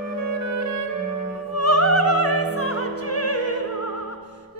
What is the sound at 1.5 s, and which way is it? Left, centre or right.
Opera, left.